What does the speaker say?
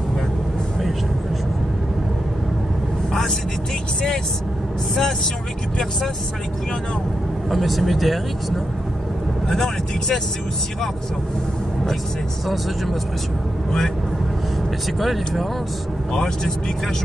Oui, j'aime pas. Ah, c'est des TXS. Ça, si on récupère ça, ça sera les couilles en or. Ah, mais c'est mes TRX, non? Ah non, les TXS, c'est aussi rare, ça. Ouais, TXS. Sans sodium basse pression. Ouais. Et c'est quoi la différence? Oh, je t'expliquerai, je